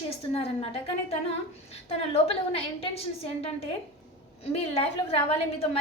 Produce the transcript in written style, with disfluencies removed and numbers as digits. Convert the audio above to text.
చేస్తున్నారనమాట. కానీ తన లోపల ఉన్న ఇంటెన్షన్స్ ఏంటంటే మీ లైఫ్లోకి రావాలి, మీతో.